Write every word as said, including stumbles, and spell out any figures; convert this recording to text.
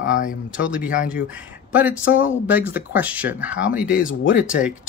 I am totally behind you. But it still begs the question, how many days would it take